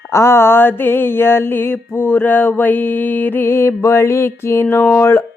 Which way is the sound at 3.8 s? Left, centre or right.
Left.